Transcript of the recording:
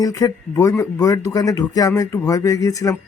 নীলক্ষেত বইয়ের দোকানে ঢুকে আমি একটু ভয় পেয়ে গিয়েছিলাম।